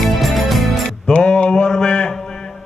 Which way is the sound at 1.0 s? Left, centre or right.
Left.